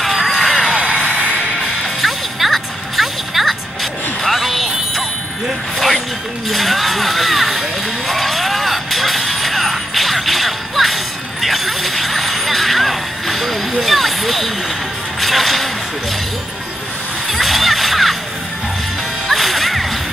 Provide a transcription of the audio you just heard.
I think not. I think not. Battle 2. Yeah, fight! Watch! No escape! All kinds of shit out.